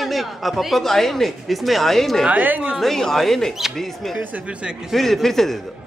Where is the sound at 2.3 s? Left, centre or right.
Right.